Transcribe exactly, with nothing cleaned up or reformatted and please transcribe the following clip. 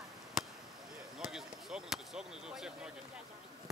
Ноги согнуты, согнуты у всех ноги.